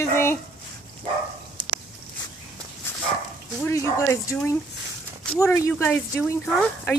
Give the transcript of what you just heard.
What are you guys doing? What are you guys doing, huh? Are